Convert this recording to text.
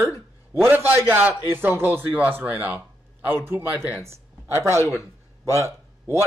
What if I got a Stone Cold Steve Austin right now? I would poop my pants. I probably wouldn't. But what